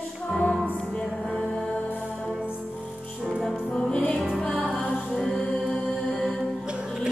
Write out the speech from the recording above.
Z gwiazd szukam twojej twarzy.